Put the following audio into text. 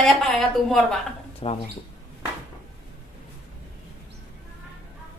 Saya ngangkat tumor, Pak. Ceramah, Bu.